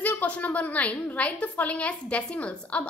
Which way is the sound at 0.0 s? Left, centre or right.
Left.